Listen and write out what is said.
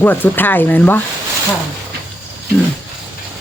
งวดสุดท้ายแม่นบ่ ค่ะ